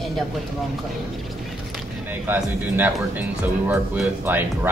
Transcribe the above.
End up with the wrong code. In A class, we do networking, so we work with like